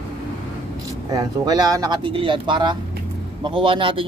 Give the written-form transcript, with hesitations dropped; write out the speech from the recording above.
Ayan, so kailangan nakatigil yan para makuha natin.